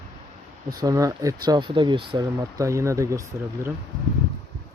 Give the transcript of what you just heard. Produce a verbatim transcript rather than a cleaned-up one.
Sonra etrafı da gösterdim. Hatta yine de gösterebilirim.